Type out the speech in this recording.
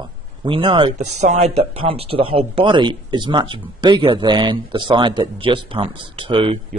We know the side that pumps to the whole body is much bigger than the side that just pumps to your